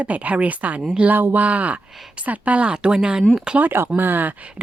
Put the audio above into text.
เบธแฮร์ริสันเล่าว่า สัตว์ประหลาดตัวนั้นคลอดออกมา